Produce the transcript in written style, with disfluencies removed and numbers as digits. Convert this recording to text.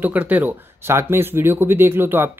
तो करते रहो, साथ में इस वीडियो को भी देख लो तो आप।